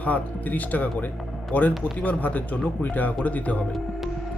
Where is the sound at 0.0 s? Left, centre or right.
Left.